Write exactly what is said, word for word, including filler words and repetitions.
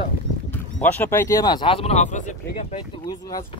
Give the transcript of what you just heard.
Boshqa payti emas. Hozir buni Afrosiyab kelgan paytda o'zi hozir.